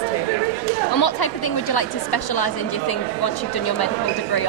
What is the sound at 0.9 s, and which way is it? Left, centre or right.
A woman's voice, left.